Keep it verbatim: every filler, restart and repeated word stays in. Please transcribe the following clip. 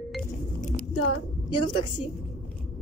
Да, еду в такси.